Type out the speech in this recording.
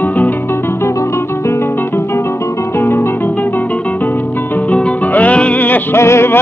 En la selva.